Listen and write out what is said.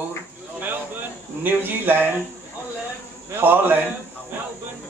New Zealand, Holland.